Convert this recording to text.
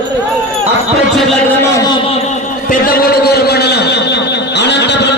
అప్పచెర్ల గ్రామం, పెద్దగూడూరు మండలం, అనంతపురం.